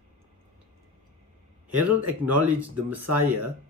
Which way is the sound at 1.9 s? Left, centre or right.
Centre.